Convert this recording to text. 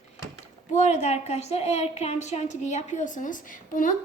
Bu arada arkadaşlar, eğer krem şantili yapıyorsanız bunu